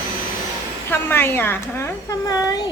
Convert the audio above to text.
ทำไมอ่ะฮะทำไม